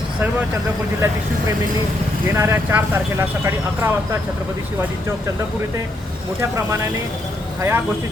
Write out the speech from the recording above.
सर्व चंद्रपूर जिल्ह्यातील शिवप्रेमींनी येणाऱ्या 4 तारखेला सकाळी 11 वाजता छत्रपती शिवाजी चौक, चंद्रपूर येथे मोठ्या प्रमाणाने ह्या गोष्टी.